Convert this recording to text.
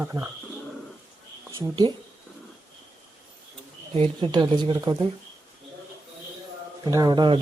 ആക്കണ കുട്ടി ലൈറ്റിട്ടല്ലേ കിടക്കാത്ത? എന്നിട്ട് അവിടെ.